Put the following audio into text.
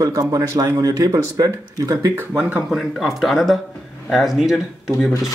Components lying on your table spread. You can pick one component after another as needed to be able to.